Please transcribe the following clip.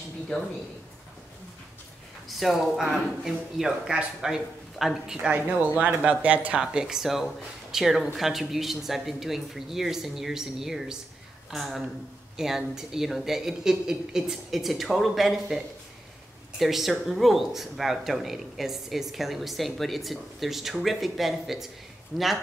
Should be donating. So, and you know, gosh, I know a lot about that topic. So charitable contributions I've been doing for years and years and years. And you know, that it's a total benefit. There's certain rules about donating, as Kelly was saying, but there's terrific benefits. Not